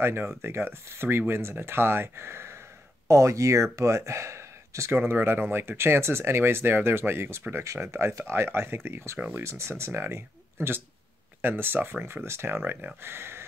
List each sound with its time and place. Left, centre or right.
0.0 s speech: right
3.1 s speech: right
8.3 s speech: right